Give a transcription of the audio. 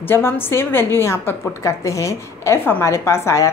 जब हम same value यहाँ पर पुट करते हैं, f हमारे पास आया।